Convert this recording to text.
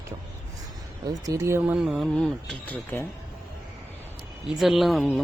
அது தெரியாமல் நானும் நட்டுட்ருக்கேன். இதெல்லாம்.